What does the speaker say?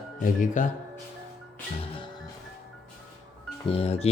여기가 여기.